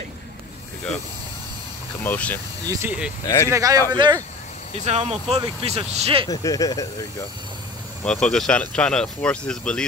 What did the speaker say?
Here we go. Commotion. You see the guy over there? He's a homophobic piece of shit. There you go. Motherfucker trying to force his beliefs.